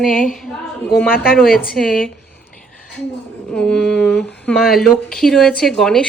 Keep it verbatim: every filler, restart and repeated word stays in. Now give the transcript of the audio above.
গোমাতা রয়েছে, মা লক্ষ্মী রয়েছে, গণেশ।